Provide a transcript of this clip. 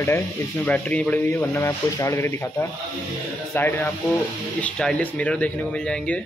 है, इसमें बैटरी नहीं पड़ी हुई है, वरना मैं आपको स्टार्ट करके दिखाता। साइड में आपको स्टाइलिश मिरर देखने को मिल जाएंगे।